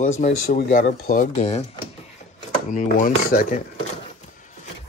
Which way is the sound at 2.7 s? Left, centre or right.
Left.